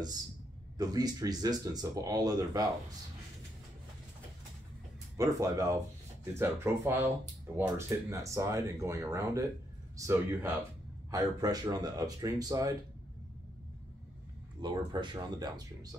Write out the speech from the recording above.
The least resistance of all other valves. Butterfly valve, it's at a profile, the water's hitting that side and going around it. So you have higher pressure on the upstream side, lower pressure on the downstream side.